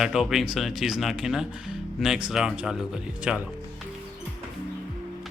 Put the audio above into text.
Toppings અને cheese નાખીને next round ચાલુ કરીએ. ચાલો.